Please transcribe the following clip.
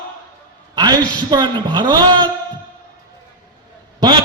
Ayushman Bharat.